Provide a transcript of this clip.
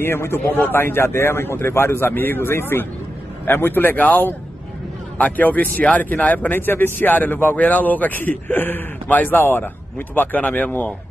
É muito bom voltar em Diadema, encontrei vários amigos, enfim. É muito legal. Aqui é o vestiário, que na época nem tinha vestiário, o bagulho era louco aqui. Mas da hora, muito bacana mesmo.